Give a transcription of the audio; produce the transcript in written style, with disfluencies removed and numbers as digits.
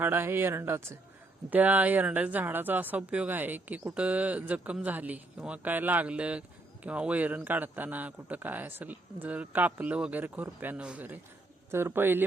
झाड आहे एरंडाचं. त्या एरंडाच्या झाडाचा असा उपयोग आहे की कुठं जखम झाली किंवा काय लागलं किंवा वैरण काढताना कुठं काय असं जर कापलं वगैरे खुरप्यानं वगैरे, तर पहिली.